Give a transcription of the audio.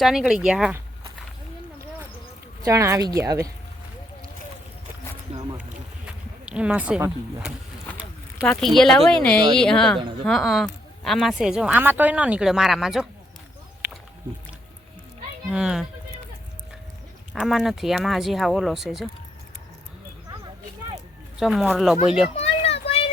નીકળી ગયા. હા, ચણા આવી ગયા હવે. એમાં છે. પાકી ગયેલા હોય ને એ. હા, આમાં છે જો. આમાં તોય ન નીકળે મારામાં જો. આમાં નથી, આમાં હજી હા ઓલો છે જો. જો મોરલો બોલ્યો.